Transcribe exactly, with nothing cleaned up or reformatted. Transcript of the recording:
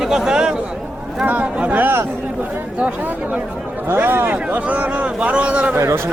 ভাই রসুন।